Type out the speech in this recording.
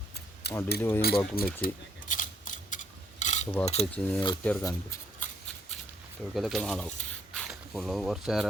അടിയിൽ പോയും ബാക്കും വെച്ച് ബാക്ക് വെച്ച് ഇനി വെട്ടിയിറക്കാനുണ്ട്. വെട്ടിയിറക്കലൊക്കെ നാളാവും. ഫുള്ള് കുറച്ച് നേരം.